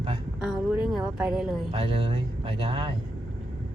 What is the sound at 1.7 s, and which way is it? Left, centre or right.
Speech, centre.